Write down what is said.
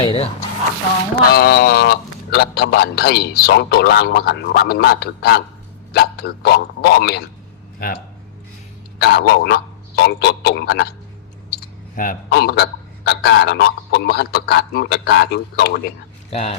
เด้อ ต่องวด รัฐบาลไทยสองตัวล่างมาหันว่ามันมาถึกทางดักถือปองบ่แม่น ครับ กล้าเว้าเนาะสองตัวตรงพะนะ ครับ เอ้า มันก็กล้าแล้วเนาะ ผลบ่ทันประกาศมันก็กล้าอยู่คือเก่าเด้ กล้า